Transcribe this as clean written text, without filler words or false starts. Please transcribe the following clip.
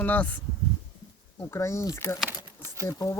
У нас українська степова.